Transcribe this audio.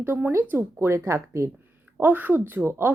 মনে চুপ করে থাকতেন। অসহ্য।